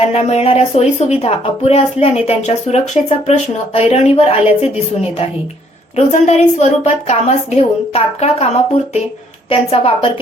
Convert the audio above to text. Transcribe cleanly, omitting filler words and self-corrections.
त्यांना मिळणाऱ्या सोयीसुविधा अपुऱ्या असल्याने त्यांच्या सुरक्षेचा प्रश्न ऐरणीवर आल्याचे दिसून येत आहे. रोजंदारी स्वरूपात कामास घेऊन तात्काळ कामापुरते त्यांचा वापर.